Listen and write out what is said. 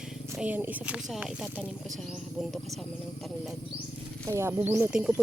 Ayan, isa po sa itatanim ko sa bundok kasama ng tanglad. Kaya bubunutin ko po.